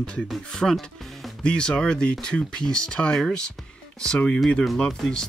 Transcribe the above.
To the front. These are the two-piece tires, so you either love these